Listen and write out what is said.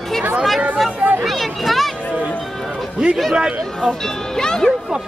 Keeps my throat from being cut. You can grab. Okay. You fucking.